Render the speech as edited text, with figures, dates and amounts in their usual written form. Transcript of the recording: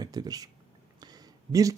Bir.